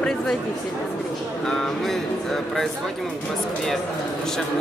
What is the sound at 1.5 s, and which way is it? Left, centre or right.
Speech, centre.